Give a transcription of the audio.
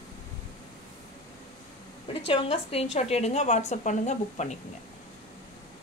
பிடிச்சவங்க ஸ்க்ரீன்ஷாட் எடுங்க, வாட்ஸ்அப் பண்ணுங்கள், புக் பண்ணிக்கோங்க.